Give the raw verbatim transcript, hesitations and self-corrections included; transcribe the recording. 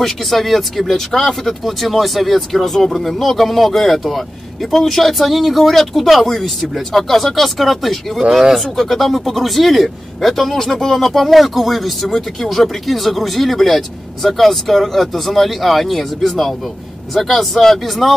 Советские, блядь, шкаф этот платяной советский разобранный, много-много этого. И получается, они не говорят, куда вывести, блядь, а, а заказ коротыш. И в итоге, А. сука, когда мы погрузили, это нужно было на помойку вывести. Мы такие уже, прикинь, загрузили, блядь, заказ, это, за нали... А, не, за безнал был. Заказ за безнал.